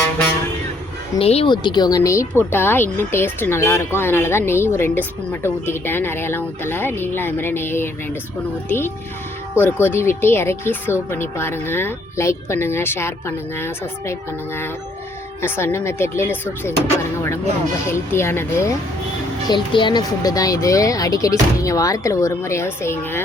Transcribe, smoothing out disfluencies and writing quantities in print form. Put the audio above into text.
நெய் ஊற்றிக்கோங்க. நெய் போட்டால் இன்னும் டேஸ்ட்டு நல்லாயிருக்கும். அதனால தான் நெய் ஒரு 2 ஸ்பூன் மட்டும் ஊற்றிக்கிட்டேன், நிறையாலாம் ஊற்றலை. நீங்களும் அது மாதிரி நெய் 2 ஸ்பூன் ஊற்றி ஒரு கொதி விட்டு இறக்கி சர்வ் பண்ணி பாருங்கள். லைக் பண்ணுங்கள், ஷேர் பண்ணுங்கள், சப்ஸ்கிரைப் பண்ணுங்கள். நான் சொன்ன மெத்தட்லேயே இந்த சூப் செஞ்சு பாருங்கள். உடம்பு ரொம்ப ஹெல்த்தியானது, ஹெல்த்தியான ஃபுட்டு தான் இது. அடிக்கடி செய்யுங்க, வாரத்தில் ஒரு முறையாவது செய்யுங்க.